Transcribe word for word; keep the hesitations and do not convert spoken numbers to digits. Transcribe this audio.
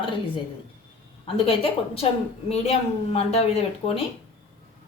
Release అవుతుంది. అందుకైతే కొంచెం medium మంట మీద పెట్టుకొని.